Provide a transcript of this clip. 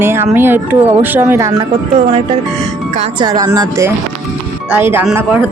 আমিও একটু অবশ্য আমি রান্না করতেও অনেকটা কাঁচা রান্নাতে, তাই রান্না করা।